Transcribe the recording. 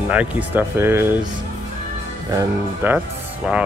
Nike stuff is. And that's, wow,